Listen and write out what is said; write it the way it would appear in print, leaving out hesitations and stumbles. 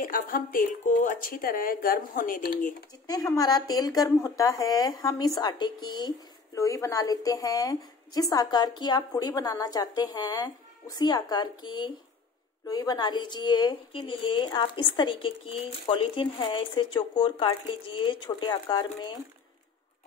अब हम तेल को अच्छी तरह गर्म होने देंगे। जितने हमारा तेल गर्म होता है हम इस आटे की लोई बना लेते हैं। जिस आकार की आप पूड़ी बनाना चाहते हैं उसी आकार की लोई बना लीजिए। के लिए आप इस तरीके की पॉलीथीन है, इसे चौकोर काट लीजिए छोटे आकार में।